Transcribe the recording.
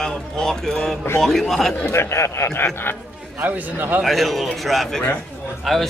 Island Park parking lot. I was in the hub. I hit a little traffic. Where? I was.